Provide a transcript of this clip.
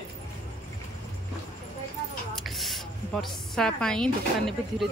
ବର୍ଷା ପାଇଁ ଦୋକାନ ଏବେ ଧୀରେ।